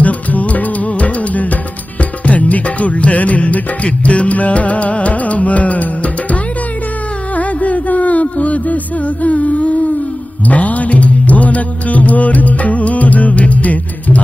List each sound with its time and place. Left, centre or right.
0.0 s music: left